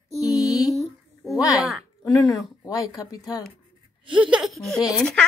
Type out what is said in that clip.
E Y. Oh, no, Y capital. And then.